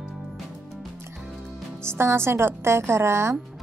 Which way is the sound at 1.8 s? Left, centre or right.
Right.